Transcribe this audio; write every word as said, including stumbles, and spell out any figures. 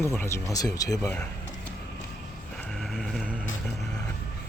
생각을 하지 마세요, 제발.